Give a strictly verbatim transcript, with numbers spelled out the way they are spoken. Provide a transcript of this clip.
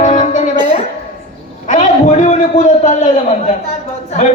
म्हणते ना बाया. काय घोडी उडी कुदत चाललाय म्हणतात. चाल भाऊ, चाल.